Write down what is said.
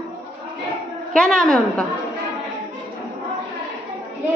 क्या नाम है उनका?